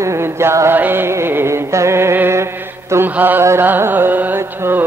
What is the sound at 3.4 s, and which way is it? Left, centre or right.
Carnatic music, right.